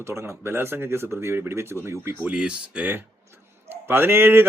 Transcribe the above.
തുടങ്ങണം. ബലാത്സംഗ കേസ് പ്രതിയെ വെടിവെച്ച് കൊന്നു UP police. 17.